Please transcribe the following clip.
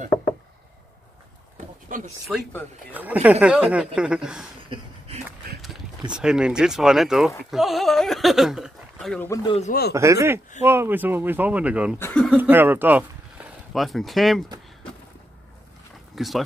I'm trying to sleep over here. What are you doing? He's hiding in jets behind that door. Oh, hello. I got a window as well. Have you? What? Where's my window gone? I got ripped off. Life in camp. Good life.